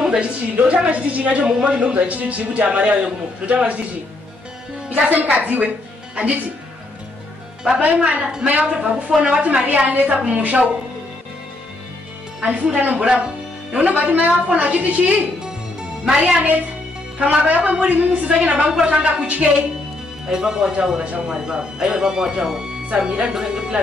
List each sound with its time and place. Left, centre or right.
0.2 s a man's voice: right
4.8 s a woman's voice: right
7.8 s a man's voice: right
9.7 s a woman's voice: right
12.4 s a woman's voice: right
13.0 s speech: centre
13.7 s a woman's voice: right
15.4 s music: centre
16.3 s a man's voice: right
20.2 s speech: centre